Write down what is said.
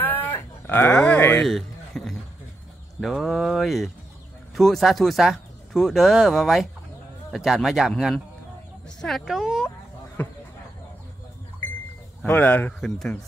ໂດຍ ໂດຍ ທຸສາທຸສາທຸເດີ ວ່າໄວ ອາຈານມາຢາມເຮືອນ. ສາທຸ. ໂອ້ ຂຶ້ນເທິງ.